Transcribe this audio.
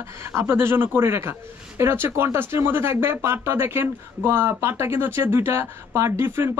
আপনাদের জন্য করে রাখা। এটা হচ্ছে কন্ট্রাস্টের মধ্যে থাকবে। পাটটা দেখেন, পাটটা কিন্তু হচ্ছে দুইটা পার্ট ডিফারেন্ট।